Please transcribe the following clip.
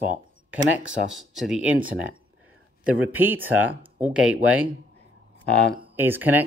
Connects us to the internet. The repeater or gateway is connected.